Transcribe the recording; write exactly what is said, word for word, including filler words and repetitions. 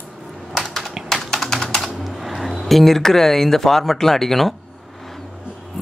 இங்கே இருக்கிற இந்த ஃபார்மெட்லாம் அடிக்கணும்.